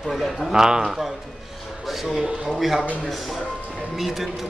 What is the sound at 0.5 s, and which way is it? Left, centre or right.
Speech, centre.